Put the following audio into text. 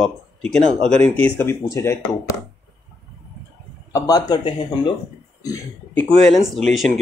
आप, ठीक है ना, अगर इन केस कभी पूछा जाए तो। अब बात करते हैं हम लोग इक्विवेलेंस रिलेशन के।